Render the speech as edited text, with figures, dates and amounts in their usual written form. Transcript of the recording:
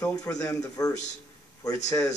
Fulfilled for them the verse, where it says,